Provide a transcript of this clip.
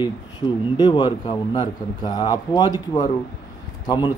ఉండేవారుగా ఉన్నారు కనుక అపవాదికి వారు తమను.